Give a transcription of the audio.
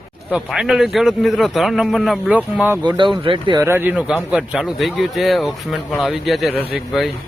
તો ફાઇનલી ખેડૂત મિત્રો, 3 નંબરના બ્લોકમાં ગોડાઉન સાઈડથી હરાજીનું કામકાજ ચાલુ થઈ ગયું છે. ઓક્સમેન પણ આવી ગયા છે, રસિકભાઈ.